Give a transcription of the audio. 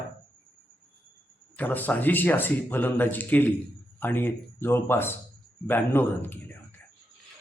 त्याला साजेशी अशी फलंदाजी केली आणि जवळपास 92 रन केल्या होत्या.